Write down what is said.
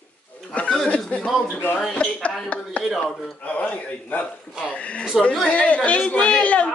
I could just be hungry though. I ain't really ate all day. Oh, I ain't ate nothing. Oh. So if you ain't ate nothing, it's gonna hit.